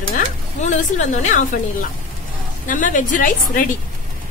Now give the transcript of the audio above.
3 whistle வந்தோடனே of பண்ணிடலாம். நம்ம veg rice ready.